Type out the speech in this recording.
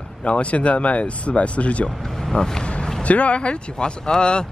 然后现在卖449啊，其实还是挺划算啊。